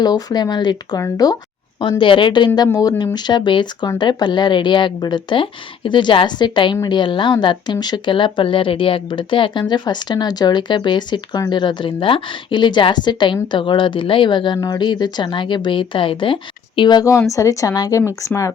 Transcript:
Low ಫ್ಲೇಮಲ್ಲಿ ಇಟ್ಕೊಂಡು ಒಂದು 2ರಿಂದ 3 ನಿಮಿಷ ಬೇಯಿಸ್ಕೊಂಡ್ರೆ ಪಲ್ಯ ರೆಡಿ ಆಗಿಬಿಡುತ್ತೆ. ಇದು ಜಾಸ್ತಿ ಟೈಮ್ ಹಿಡಿಯಲ್ಲ, ಒಂದು 10 ನಿಮಿಷಕ್ಕೆಲ್ಲ ಪಲ್ಯ ರೆಡಿ ಆಗಿಬಿಡುತ್ತೆ. ಯಾಕಂದರೆ ಫಸ್ಟೇ ನಾವು ಜವಳಿಕಾಯಿ ಬೇಯಿಸಿಟ್ಕೊಂಡಿರೋದ್ರಿಂದ ಇಲ್ಲಿ ಜಾಸ್ತಿ ಟೈಮ್ ತೊಗೊಳ್ಳೋದಿಲ್ಲ. ಇವಾಗ ನೋಡಿ, ಇದು ಚೆನ್ನಾಗೆ ಬೇಯ್ತಾ ಇದೆ. ಇವಾಗ ಒಂದ್ಸರಿ ಚೆನ್ನಾಗೆ ಮಿಕ್ಸ್.